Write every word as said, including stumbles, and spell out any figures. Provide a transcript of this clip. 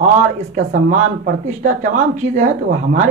और इसका सम्मान, प्रतिष्ठा, तमाम चीज़ें हैं तो वो हमारे।